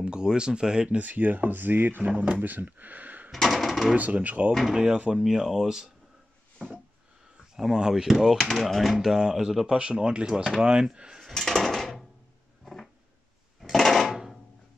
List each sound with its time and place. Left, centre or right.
0.0 s speech: right
0.8 s speech: right
2.0 s speech: right
3.3 s a sound: centre
3.9 s speech: right
4.5 s speech: centre
5.1 s speech: centre
7.5 s speech: centre
9.0 s speech: centre
11.3 s a sound: centre
14.1 s music: centre